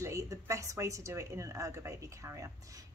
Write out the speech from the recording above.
The best way to do it in an Ergobaby carrier.